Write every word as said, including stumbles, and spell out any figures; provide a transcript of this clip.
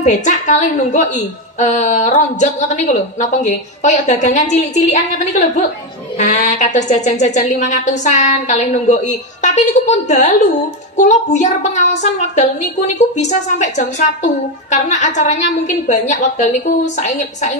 Becak kalih nunggoi eh, ronjot ngoten niku lho, napa nggih? Kaya dagangan cilik-cilikan ngoten niku lho, Bu. Nah, kados jajan-jajan lima ratusan kalih nunggoi. Tapi niku pun dalu, kula buyar pengaosan wekdal niku niku bisa sampai jam satu karena acaranya mungkin banyak wekdal niku saing saing.